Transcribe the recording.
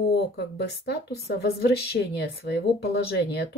как бы статуса, возвращения своего положения.